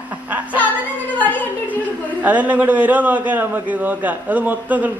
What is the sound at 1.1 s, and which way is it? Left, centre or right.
Speech, left.